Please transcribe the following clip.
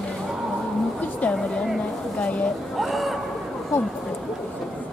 ノック自体あまりやんない。外野ホームって。